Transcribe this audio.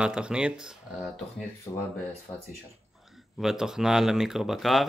התוכנית? התוכנית כתובה בשפת C#. ותוכנה למיקרו בקר?